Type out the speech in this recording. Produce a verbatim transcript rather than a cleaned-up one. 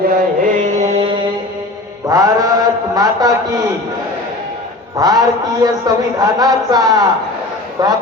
जय हे. भारत माता की. भारतीय संविधानाचा.